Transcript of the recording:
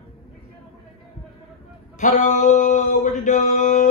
Power the.